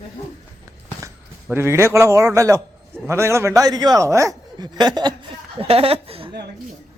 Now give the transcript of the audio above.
ഒരു വീഡിയോ കോള ഫോണുണ്ടല്ലോ, എന്നിട്ട് നിങ്ങൾ മിണ്ടായിരിക്കുവാണോ? ഏ?